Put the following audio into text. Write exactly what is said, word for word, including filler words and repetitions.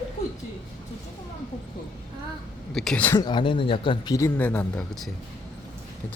포크 있지? 저 조그만 포크. 아. 근데 게장 안에는 약간 비린내 난다, 그치?